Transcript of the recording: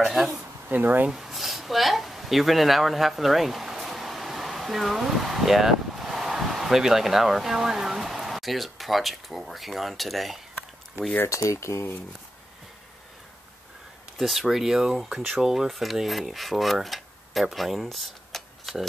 And a half in the rain. What? You've been an hour and a half in the rain. No. Yeah. Maybe like an hour. Yeah, 1 hour. Here's a project we're working on today. We are taking this radio controller for airplanes. It's a